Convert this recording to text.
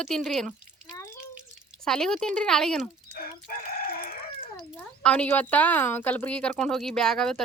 ಹೋಗ್ತೀನಿ ಏನು ಸಾಲಿಗೆ ಹೋಗ್ತೀನಿ ರೀ ನಾಳೆಗೇನು? ಅವ್ನಿಗೆ ಇವತ್ತ ಕಲಬುರ್ಗಿ ಕರ್ಕೊಂಡು ಹೋಗಿ ಬ್ಯಾಗ್ ಅದು.